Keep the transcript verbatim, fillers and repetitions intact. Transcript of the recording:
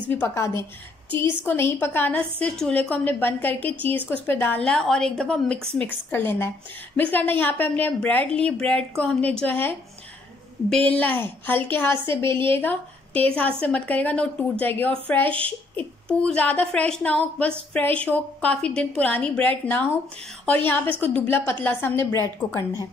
भी पका दें। चीज़ को नहीं पकाना, सिर्फ चूल्हे को हमने बंद करके चीज़ को उस पर डालना है और एक दफ़ा मिक्स मिक्स कर लेना है। मिक्स करना, यहाँ पे हमने ब्रेड ली, ब्रेड को हमने जो है बेलना है, हल्के हाथ से बेलिएगा, तेज़ हाथ से मत करेगा ना वो टूट जाएगी। और फ्रेश, ज़्यादा फ्रेश ना हो, बस फ्रेश हो, काफ़ी दिन पुरानी ब्रेड ना हो। और यहाँ पे इसको दुबला पतला सा हमने ब्रेड को करना है।